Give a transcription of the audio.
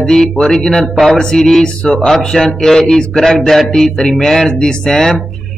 The original power series. So option A is correct, that is remains the same.